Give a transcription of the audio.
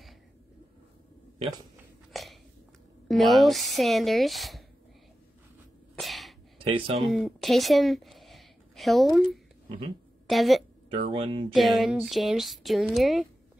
Yeah. Miles Sanders. Taysom. Taysom Hill. Mm-hmm. Derwin James Jr.